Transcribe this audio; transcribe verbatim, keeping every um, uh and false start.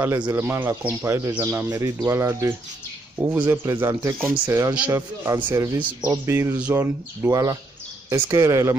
Les éléments de la compagnie de gendarmerie Douala deux. Vous vous êtes présenté comme sergent-chef en service au Zone Douala. Est-ce que réellement